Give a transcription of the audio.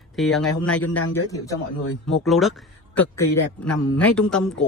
Thì ngày hôm nay Duyên đang giới thiệu cho mọi người một lô đất cực kỳ đẹp nằm ngay trung tâm của.